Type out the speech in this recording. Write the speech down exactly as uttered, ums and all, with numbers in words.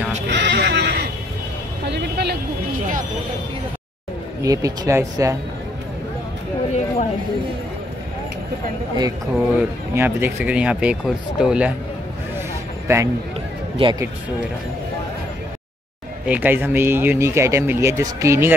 यहाँ पे ये पिछला हिस्सा है। एक और यहाँ पे देख सकते हैं, यहाँ पे एक और स्टॉल है पैंट जैकेट्स वगैरह। एक गाइस हमें ये यूनिक आइटम मिली है जो स्क्रीनिंग।